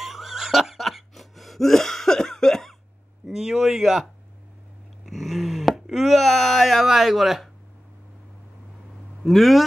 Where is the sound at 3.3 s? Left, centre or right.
Centre.